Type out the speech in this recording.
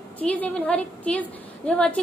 चीज़, even हर एक चीज़ जो है अच्छी।